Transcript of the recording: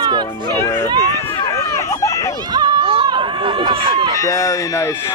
Going nowhere. Very nice.